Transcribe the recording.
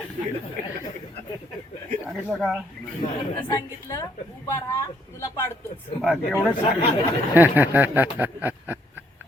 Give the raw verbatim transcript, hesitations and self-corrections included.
सांगितलं का? फक्त सांगितलं, उभा राहा, तुला पाडतोच. बस एवढंच सांगितलं.